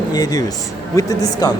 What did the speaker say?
700. With the discount.